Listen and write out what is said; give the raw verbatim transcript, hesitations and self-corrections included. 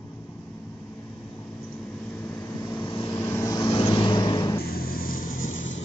(no speech)